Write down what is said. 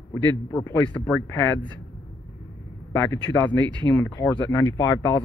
We did replace the brake pads back in 2018 when the car was at 95,000